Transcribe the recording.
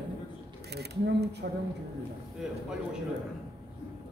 기념 촬영 중입니다. 네, 빨리 오시라요.